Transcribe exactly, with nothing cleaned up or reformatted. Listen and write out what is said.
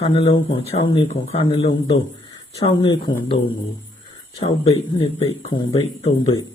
ခနှစ်လုံးခွန်ခြောက်နှစ်ခွန်ခနှစ်လုံးသုံးခြောက်နှစ်ခွန်သုံးကိုခြောက်ပိတ်နှစ်ပိတ်ခွန်ပိတ်သုံးပိတ်။